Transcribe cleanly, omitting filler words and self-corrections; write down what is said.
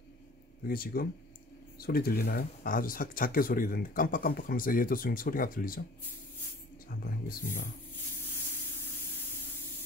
여기 지금 소리 들리나요? 아주 작게 소리가 들리는데 깜빡깜빡하면서 얘도 지금 소리가 들리죠? 자, 한번 해보겠습니다.